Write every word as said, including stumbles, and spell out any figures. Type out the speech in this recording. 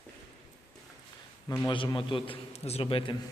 Ми можемо тут зробити.